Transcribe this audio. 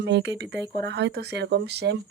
মেয়েকে বিদায় করা হয়, তো সেরকম সেম।